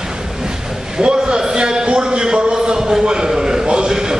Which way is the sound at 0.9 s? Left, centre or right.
Centre.